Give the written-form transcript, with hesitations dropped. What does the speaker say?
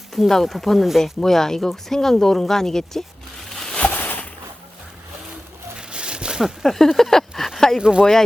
둔다고 덮었는데 뭐야, 이거 생강도 오른 거 아니겠지? 아이고 뭐야.